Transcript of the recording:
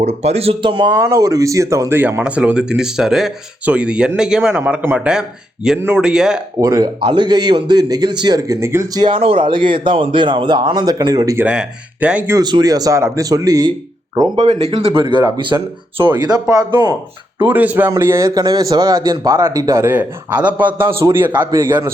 ஒரு பரிசுத்தமான ஒரு விஷயத்தை வந்து என் மனசில் வந்து திணிச்சிட்டாரு. ஸோ இது என்றைக்குமே நான் மறக்க மாட்டேன். என்னுடைய ஒரு அழுகை வந்து நெகிழ்ச்சியாக இருக்குது. நெகிழ்ச்சியான ஒரு அழுகையை தான் வந்து நான் வந்து ஆனந்த கண்ணீர் வடிக்கிறேன். Thank you Suriya sir அப்படின்னு சொல்லி ரொம்பவே நெகிழ்ந்து போயிருக்காரு அபிஷன். ஸோ இதை பார்த்தும் டூரிஸ்ட் ஃபேமிலியை ஏற்கனவே சிவகார்த்திகேயன் பாராட்டிட்டாரு, அதை பார்த்து தான் சூர்யா காப்பி அடிக்காருன்னு.